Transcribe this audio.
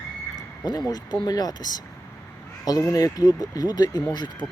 Вони можуть помилятися, але вони як люди і можуть.